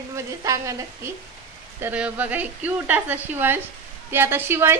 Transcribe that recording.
मध्ये सांगा नक्की. तर बघा, हे क्यूट असा शिवांश. ते आता शिवांश.